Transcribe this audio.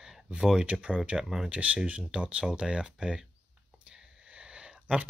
Voyager project manager Susan Dodd told AFP. After